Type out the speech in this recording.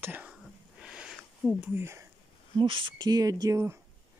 Обуви. Мужские отделы.